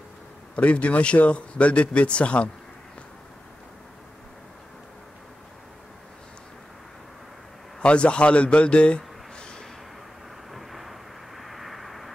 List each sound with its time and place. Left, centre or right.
0.6 s speech: left
7.8 s a man's voice: left
10.5 s vehicle: centre